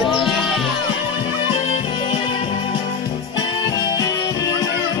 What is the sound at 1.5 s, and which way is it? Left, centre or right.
Music, left.